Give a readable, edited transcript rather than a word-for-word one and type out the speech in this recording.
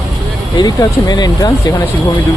এই দিকটা হচ্ছে মেন এন্ট্রান্স, যেখানে শ্রীভূমি।